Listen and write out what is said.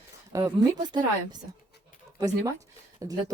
Ми постараємося познімати для того.